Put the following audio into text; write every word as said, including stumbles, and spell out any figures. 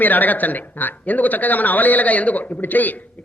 మీరు అడగచ్చండి. ఎందుకు చక్కగా మనం అవలీలగా ఎందుకు ఇప్పుడు చెయ్యి.